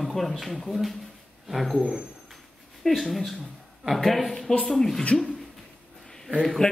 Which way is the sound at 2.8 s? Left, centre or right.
Centre.